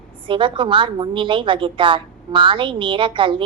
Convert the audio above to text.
சிவக்குமார் முன்னிலை வகித்தார். மாலை நேர கல்வி.